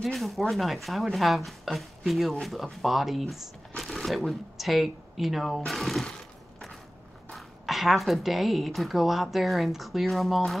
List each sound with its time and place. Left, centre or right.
0.0 s speech: centre
7.2 s speech: centre